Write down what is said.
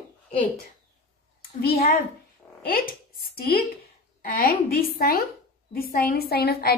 8. We have 8 stick, and this sign is sign of